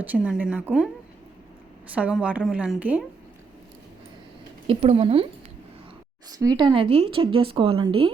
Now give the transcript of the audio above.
వచ్చిందండి నాకు సగం వాటర్ మిలన్కి. ఇప్పుడు మనం స్వీట్ అనేది చెక్ చేసుకోవాలండి.